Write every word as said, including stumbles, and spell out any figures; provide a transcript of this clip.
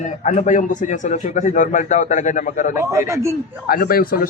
Ano ba yung gusto niyong solusyon? Kasi normal daw talaga na magkaroon ng clearing. Oo, maging Ano ba yung solusyon?